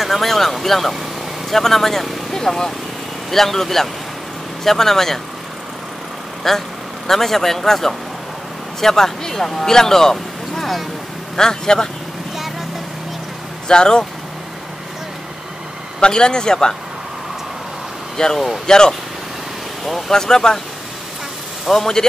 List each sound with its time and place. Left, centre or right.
0.0 s speech: centre
6.4 s speech: centre
13.7 s speech: left
16.0 s speech: left
18.1 s speech: centre
20.1 s speech: centre
21.7 s speech: centre